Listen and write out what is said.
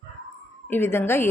ఈ విధంగా.